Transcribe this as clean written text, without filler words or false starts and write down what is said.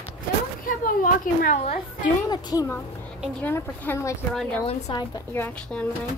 Dylan kept on walking around. Let's Do you want to team up? And you're going to pretend like you're on Dylan's side, but you're actually on mine?